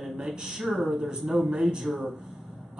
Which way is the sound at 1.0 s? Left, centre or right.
Centre.